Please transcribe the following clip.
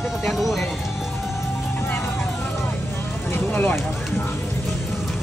ตั๊กแตนถุงเท่าไหร่ อันนี้ถุงละ 100 ครับ